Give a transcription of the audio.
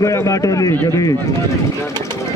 गया बाटोली जबीज।